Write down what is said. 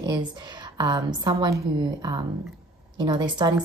Is someone who, you know, they're starting.